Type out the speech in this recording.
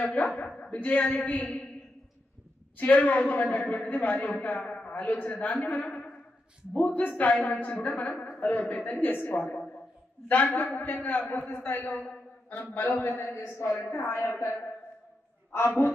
యొక్క విజయానికి చేరువ అవుతామన్నటువంటిది వారి యొక్క ఆలోచన. దాన్ని మనం బూత్ స్థాయి నుంచి కూడా మనం బలోపేతం చేసుకోవాలి. దాంట్లో ముఖ్యంగా బూత్ స్థాయిలో మనం బలోపేతం చేసుకోవాలంటే ఆ బూత్.